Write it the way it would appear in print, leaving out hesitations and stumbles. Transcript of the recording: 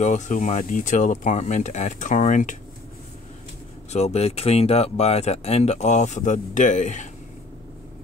Go through my detail apartment at current. So it'll be cleaned up by the end of the day.